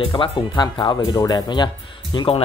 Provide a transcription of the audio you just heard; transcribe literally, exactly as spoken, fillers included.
Để các bác cùng tham khảo về cái đồ đẹp đó nha. Những con này.